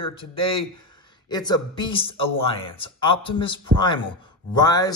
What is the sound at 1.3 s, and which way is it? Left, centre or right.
A man's voice, centre.